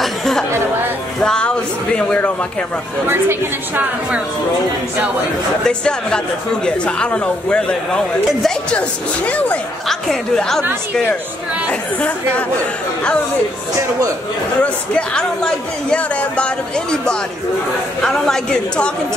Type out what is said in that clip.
I was being weird on my camera. We're taking a shot and we're going. They still haven't got their food yet, so I don't know where they're going. And they just chilling. I can't do that. I would be scared. I would be scared of what? Scared. I don't like getting yelled at by anybody. I don't like getting talking to.